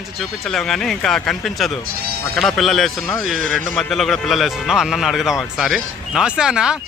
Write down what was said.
చూపించలేము కానీ ఇంకా కనిపించదు. అక్కడ పిల్లలు వేస్తున్నాం, ఈ రెండు మధ్యలో కూడా పిల్లలు వేస్తున్నాం. అన్నని అడుగుదాం ఒకసారి. నమస్తే అన్న.